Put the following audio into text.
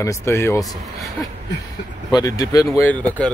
Can stay here also. But it depends where the car.